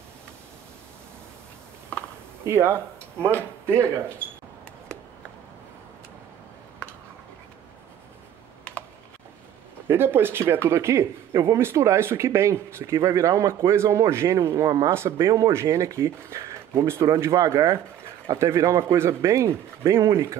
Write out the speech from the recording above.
E a manteiga. E depois que tiver tudo aqui, eu vou misturar isso aqui bem. Isso aqui vai virar uma coisa homogênea, uma massa bem homogênea aqui. Vou misturando devagar até virar uma coisa bem, bem única.